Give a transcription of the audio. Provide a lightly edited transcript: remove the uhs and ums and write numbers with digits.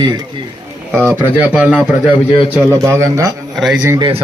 ప్రజాపాలన ప్రజా విజయోత్సవాల్లో భాగంగా rising day.